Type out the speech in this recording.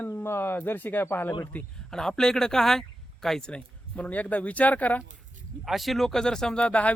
Jersey गाय पाहायला भेटते आणि आपल्या इकडे काय आहे? काहीच नाही. म्हणून एकदा विचार करा, अशी लोक जर समजा 10.